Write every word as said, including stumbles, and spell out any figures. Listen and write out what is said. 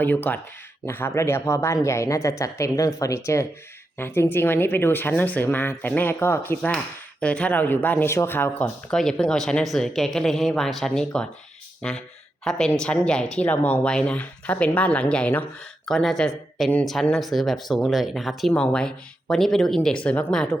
อยู่ก่อนนะครับ แล้วเดี๋ยวพอบ้านใหญ่น่าจะจัดเต็มเรื่องเฟอร์นิเจอร์นะจริง ๆ วันนี้ไปดูชั้นหนังสือมา แต่แม่ก็คิดว่าเออถ้าเราอยู่บ้านในชั่วคราวก่อน ก็อย่าเพิ่งเอาชั้นหนังสือแกก็เลยให้วางชั้นนี้ก่อนนะถ้าเป็นชั้นใหญ่ที่เรามองไว้นะ ถ้าเป็นบ้านหลังใหญ่เนาะก็น่าจะเป็นชั้นหนังสือแบบสูงเลยนะครับ ที่มองไว้ วันนี้ไปดูอินเด็กซ์สวยมากๆทุก